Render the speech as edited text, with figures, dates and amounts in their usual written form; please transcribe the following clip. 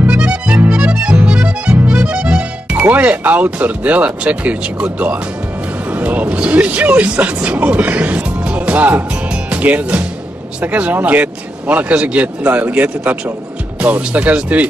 Ko je autor dela Čekajući Godoa? Joj, sad smo... 2, Goethe. Šta kaže ona? Goethe. Ona kaže Goethe. Da, jel Goethe tačan odgovor? Dobro, šta kažete vi?